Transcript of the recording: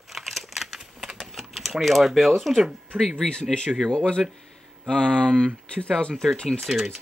$20 bill. This one's a pretty recent issue here. What was it? 2013 series.